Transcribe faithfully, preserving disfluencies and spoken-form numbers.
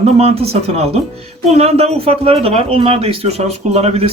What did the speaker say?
Mantı satın aldım. Bunların daha ufakları da var. Onlar da istiyorsanız kullanabilirsiniz.